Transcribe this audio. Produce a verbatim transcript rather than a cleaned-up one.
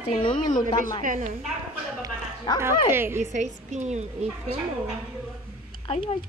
Tem um minuto a mais. Não. Tá ok. Isso é espinho, inflamou. Ai, ai.